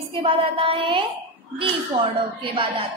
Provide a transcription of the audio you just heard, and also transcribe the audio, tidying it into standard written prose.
किसके बाद आता है? D for dog के बाद आता।